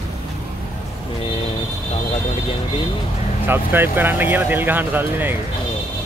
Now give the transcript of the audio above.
මේ තව මොකද්ද මට කියන්න තියෙන්නේ? සබ්ස්ක්‍රයිබ් කරන්න කියලා තෙල් ගහන්න සල්ලි නෑ කියලා. ඔව්.